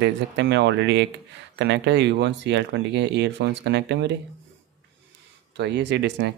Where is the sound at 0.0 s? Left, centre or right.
Right.